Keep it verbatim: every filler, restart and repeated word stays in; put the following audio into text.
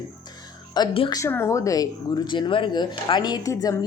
अध्यक्ष महोदय, गुरुजन वर्ग आणि येथे जमले.